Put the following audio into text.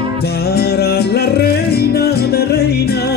Para la reina de reinas.